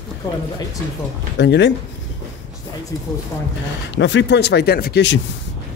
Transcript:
Collar number 824. And your name? Just 824 is fine for now. Now, 3 points of identification.